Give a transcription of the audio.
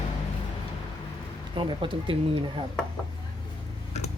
เอาแบบพอตึงๆมือนะครับ